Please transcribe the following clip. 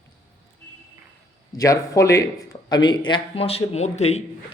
যার ফলে আমি এক মাসের মধ্যেই।